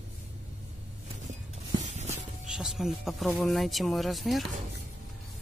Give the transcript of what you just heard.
Сейчас мы попробуем найти мой размер.